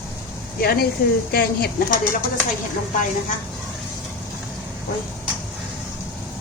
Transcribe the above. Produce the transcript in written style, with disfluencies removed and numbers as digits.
เดี๋ยวนี่คือแกงเห็ดนะคะ เดี๋ยวเราก็จะใส่เห็ดลงไปนะคะ โอ้ย